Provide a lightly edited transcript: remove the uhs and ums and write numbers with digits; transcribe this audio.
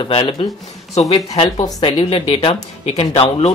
Available. So with help of cellular data, you can download.